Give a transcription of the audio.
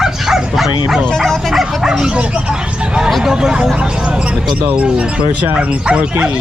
Ito pa yung iba, oh. Siya natin, 4,000. Ang double coat. Ito daw, Persian 4K.